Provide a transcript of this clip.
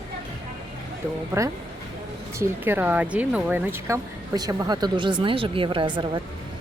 Добре. Тільки раді новиночкам, хоча багато дуже знижок є в Резервед.